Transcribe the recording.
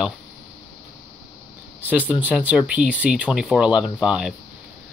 System sensor PC24115.